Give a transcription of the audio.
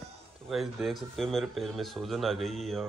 तो गाइस देख सकते हो मेरे पैर में सूजन आ गई।